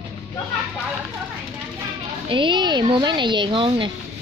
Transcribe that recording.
Ý, mua mấy này về ngon nè.